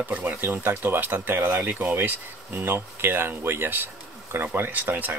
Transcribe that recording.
Pues bueno, tiene un tacto bastante agradable y como veis no quedan huellas, con lo cual eso también se agradece.